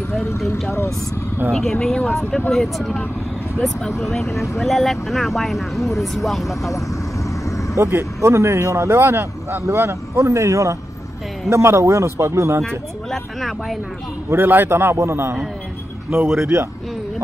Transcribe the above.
Very dangerous. Ị ga-eme ihe nwa some people hate gị. Wee super glue wee gị na ntị, wee lighter na-agba anyị n'ahụ, m were ziwa ahụ lọtawa. Oke unu na-ehi ụra, lewe anya, lewe anya, unu na-ehi ụra. Ee. Ndị mmadụ wee nụ super glue na ntị. Na ntị, wee lighter na-agba anyị n'ahụ. Were lighter na-agba unu n'ahụ. Ee. Na Owerri dị a.